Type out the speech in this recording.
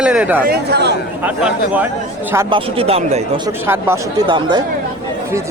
এটা 60-62 দাম দেয় দর্শক, 60-62 দাম দেয়।